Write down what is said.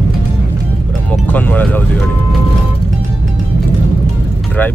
ପୁରା ମଖନ ଭଳିଆ ଯାଉଛି ଗାଡ଼ି। ଡ୍ରାଇଭ୍।